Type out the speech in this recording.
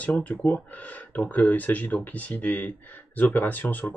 Tout court. Donc il s'agit donc ici des opérations sur le